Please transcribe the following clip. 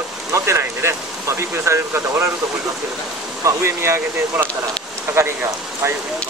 乗ってないんでね、まあ、びっくりされる方おられると思いますけども、まあ、上見上げてもらったら係員がああいうふうに。